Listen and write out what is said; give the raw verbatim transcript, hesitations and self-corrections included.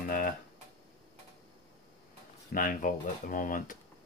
Uh, nine volt at the moment.